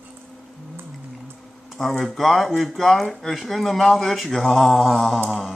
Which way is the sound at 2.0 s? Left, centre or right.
Centre.